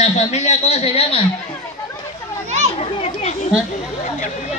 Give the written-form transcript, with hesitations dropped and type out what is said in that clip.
La familia, ¿cómo se llama? ¿Ah?